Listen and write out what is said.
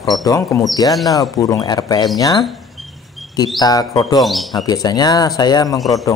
Krodong, kemudian burung RPM-nya kita krodong. Nah, biasanya saya mengkrodong